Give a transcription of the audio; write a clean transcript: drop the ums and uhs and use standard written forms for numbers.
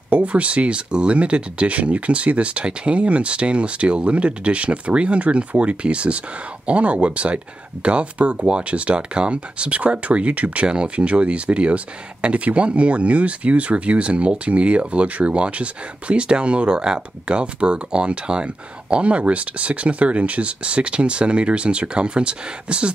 Overseas limited edition. You can see this titanium and stainless steel limited edition of 340 pieces on our website, govbergwatches.com. Subscribe to our YouTube channel if you enjoy these videos. And if you want more news, views, reviews, and multimedia of luxury watches, please download our app, Govberg On Time. On my wrist, 6 1/3 inches, 16 centimeters in circumference. This is